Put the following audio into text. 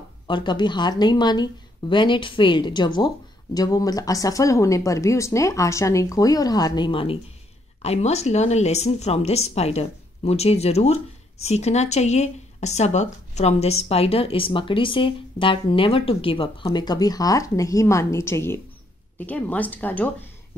और कभी हार नहीं मानी। When it failed, जब वो मतलब असफल होने पर भी उसने आशा नहीं खोई और हार नहीं मानी। I must learn a lesson from this spider, मुझे ज़रूर सीखना चाहिए सबक, from this spider, इस मकड़ी से, that never to give up, हमें कभी हार नहीं माननी चाहिए। ठीक है, मस्ट का जो